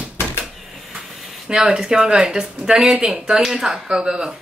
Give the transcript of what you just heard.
No, just keep on going. Just don't even think. Don't even talk. Go, go, go.